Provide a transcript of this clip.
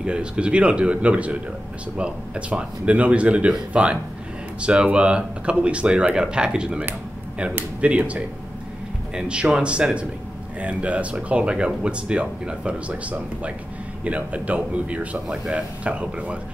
He goes, because if you don't do it, nobody's going to do it. I said, well, that's fine. Then nobody's going to do it. Fine. So a couple weeks later, I got a package in the mail, and it was a videotape. And Sean sent it to me. And so I called him. I go, what's the deal? You know, I thought it was like some, like, you know, adult movie or something like that. Kind of hoping it was.